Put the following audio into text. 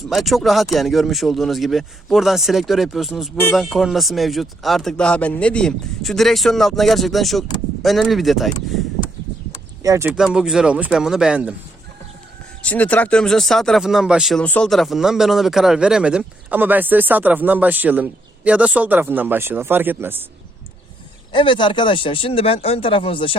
Çok rahat yani, görmüş olduğunuz gibi. Buradan selektör yapıyorsunuz. Buradan kornası mevcut. Artık daha ben ne diyeyim? Şu direksiyonun altına gerçekten çok önemli bir detay. Gerçekten bu güzel olmuş. Ben bunu beğendim. Şimdi traktörümüzün sağ tarafından başlayalım. Sol tarafından ben ona bir karar veremedim. Ama ben size sağ tarafından başlayalım. Ya da sol tarafından başlayalım. Fark etmez. Evet arkadaşlar, şimdi ben ön tarafımızda